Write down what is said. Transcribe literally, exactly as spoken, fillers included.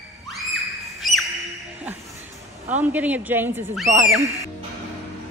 All I'm getting of James is his bottom.